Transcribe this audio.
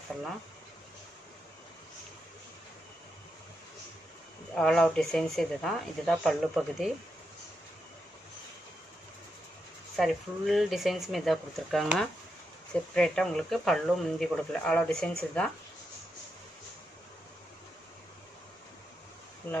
பார்த்துடலாம். All out designs இதுதான். இதுதான் பல்லு பகுதி. சாரி ஃபுல் டிசைன்ஸுமே இதாக கொடுத்துருக்காங்க. செப்ரேட்டாக உங்களுக்கு பல்லு முந்தி கொடுக்கல. All out designs இதுதான். ஃபுல்லாக.